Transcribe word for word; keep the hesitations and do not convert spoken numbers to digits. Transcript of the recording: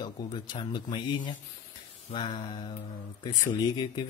Của việc tràn mực máy in nhé, và cái xử lý cái cái.